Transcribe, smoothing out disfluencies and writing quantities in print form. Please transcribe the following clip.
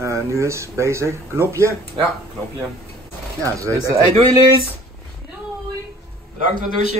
Nu is bezig. Knopje. Ja, knopje. Ja, ze Dus, hey, doei Luus! Doei! Bedankt voor het douchen.